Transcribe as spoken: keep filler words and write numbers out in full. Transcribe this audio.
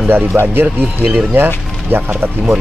Kendali banjir di hilirnya Jakarta Timur.